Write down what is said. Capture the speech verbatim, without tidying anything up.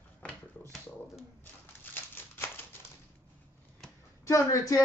Patrick O'Sullivan. Tundra.